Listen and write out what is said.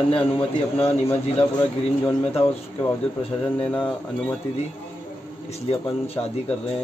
ने अनुमति, अपना नीमच जिला पूरा ग्रीन जोन में था, उसके बावजूद प्रशासन ने ना अनुमति दी, इसलिए अपन शादी कर रहे हैं।